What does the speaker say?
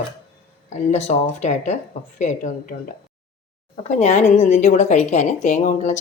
നല്ല സോഫ്റ്റായിട്ട് പഫിയായിട്ട് വന്നിട്ടുണ്ട്. അപ്പോൾ ഞാൻ ഇന്ന് ഇതിന്റെ കൂടെ കഴിക്കാൻ തേങ്ങ കൊണ്ടുള്ള